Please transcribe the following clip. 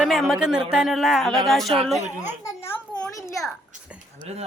നമുക്ക് നിർത്താനുള്ള അവകാശമുള്ളൂ. ഞാൻ പോണില്ല.